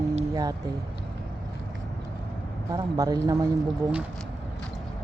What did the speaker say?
Yate. Parang baril naman yung bubong.